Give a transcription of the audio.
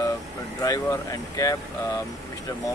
driver and cab, Mr.